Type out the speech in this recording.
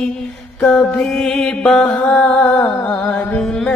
कभी बहार।